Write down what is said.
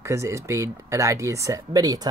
because it has been an idea set many a